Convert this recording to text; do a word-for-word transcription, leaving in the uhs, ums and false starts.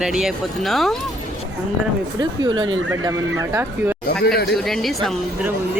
Ready అయిపోతున్నాం అందరం. ఇప్పుడు క్యూలో నిలబడ్డాం అనమాట. క్యూ అక్కడ చూడండి, సముద్రం ఉంది.